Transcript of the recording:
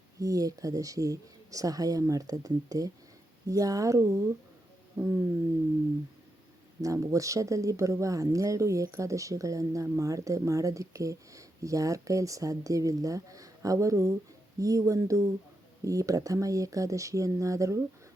ಈ ಏಕಾದಶಿ ಸಹಾಯ ಮಾಡ್ತದಂತೆ. ಯಾರು ನಾವು ವರ್ಷದಲ್ಲಿ ಬರುವ 12 ಏಕಾದಶಿಗಳನ್ನು ಮಾಡೋದಕ್ಕೆ ಯಾರ ಕೈಯಲ್ಲಿ ಸಾಧ್ಯವಿಲ್ಲ, ಅವರು ಈ ಪ್ರಥಮ ಏಕಾದಶಿಯನ್ನಾದರೂ.